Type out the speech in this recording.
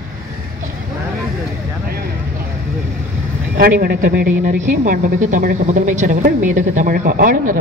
அணிவணக்க மேடையின் அருகே மாண்புமிகு தமிழக முதலமைச்சர் அவர்கள் மேதகு தமிழக ஆளுநர்.